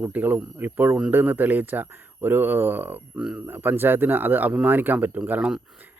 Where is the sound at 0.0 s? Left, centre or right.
Right.